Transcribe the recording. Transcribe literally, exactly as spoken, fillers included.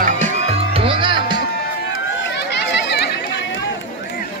Cố gắng.